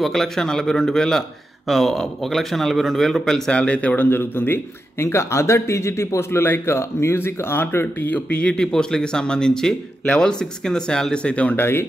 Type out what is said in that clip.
1,42,000 రూపాయల శాలరీ అయితే ఇవ్వడం జరుగుతుంది. ఇంకా అదర్ టీజీటీ పోస్టులు like music, art, PET పోస్టులకి సంబంధించి లెవెల్ 6 కింద శాలరీస్ అయితే ఉంటాయి.